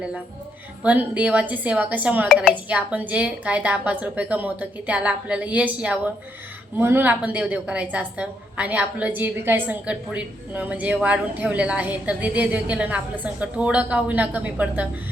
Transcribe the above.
आपल्याला. पण देवाची सेवा कशामुळे करायची की आपण जे काय 10-5 रुपये कमवतो की त्याला आपल्याला यश यावं म्हणून आपण देवदेव करायचं असतं. आणि आपलं जे बी काय संकट पुढे म्हणजे वाढून ठेवलेलं आहे, तर ते देवदेव केलं ना आपलं संकट थोडं का होईना कमी पडतं.